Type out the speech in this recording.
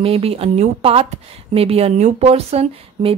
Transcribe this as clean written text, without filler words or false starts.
Maybe a new path, maybe a new person, maybe.